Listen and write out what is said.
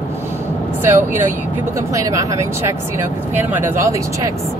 So, you know, people complain about having checks, you know, because Panama does all these checks.